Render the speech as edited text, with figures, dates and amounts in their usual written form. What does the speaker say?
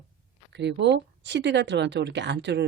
그리고 시드가 들어간 쪽으로 이렇게 안쪽으로.